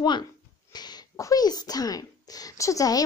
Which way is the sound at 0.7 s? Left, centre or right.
Left.